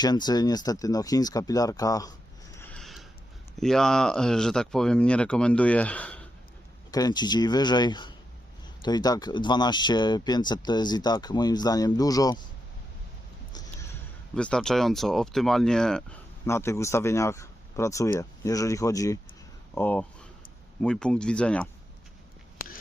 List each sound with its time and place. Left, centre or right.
0.0 s speech: centre
2.6 s a sound: centre
3.6 s speech: centre
6.9 s speech: centre
13.5 s a sound: centre
14.3 s speech: centre